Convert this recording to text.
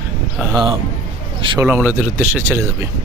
শোলামুলাদের উদ্দেশ্যে ছেড়ে যাবে।